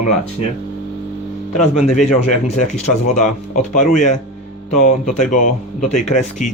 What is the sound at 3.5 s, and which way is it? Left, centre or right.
Speech, left.